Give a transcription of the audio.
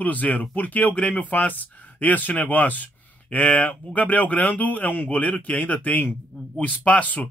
Cruzeiro. Por que o Grêmio faz este negócio? O Gabriel Grando é um goleiro que ainda tem o espaço.